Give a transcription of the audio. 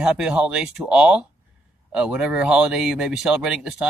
Happy holidays to all. Whatever holiday you may be celebrating at this time.